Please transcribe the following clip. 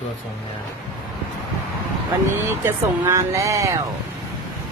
ตัวส่งงาน วันนี้จะส่งงานแล้ว